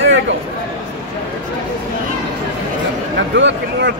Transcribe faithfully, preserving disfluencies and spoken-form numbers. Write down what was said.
There you go. Na duhet ki marrë.